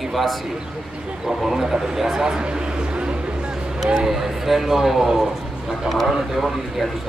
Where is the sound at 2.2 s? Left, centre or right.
Right.